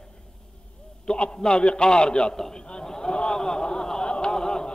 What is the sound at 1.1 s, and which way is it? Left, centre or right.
A man's voice, left.